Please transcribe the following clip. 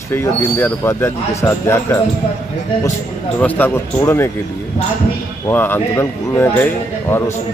और दीनदयाल उपाध्याय जी के साथ जाकर उस व्यवस्था को तोड़ने के लिए वहाँ आंदोलन में गए और उस।